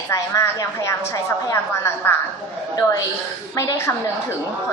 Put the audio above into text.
ใจมากยังพยายามใช้ทรัพยากรต่างๆ โดยไม่ได้คำนึงถึงผล